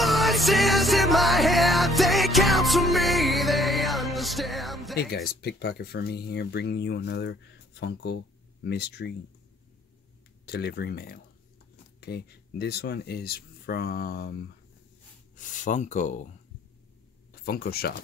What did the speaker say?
Voices in my head, they counsel me, they understand. Hey guys, Pickpocket for me here, bringing you another Funko Mystery Delivery Mail. Okay, this one is from Funko Shop.